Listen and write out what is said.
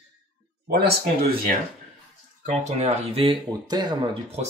Voilà ce qu'on devient quand on est arrivé au terme du processus.